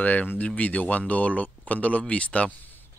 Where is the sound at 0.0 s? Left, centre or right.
Left.